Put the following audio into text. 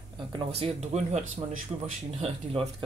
Genau, was ihr dröhnen hört, ist meine Spülmaschine, die läuft gerade.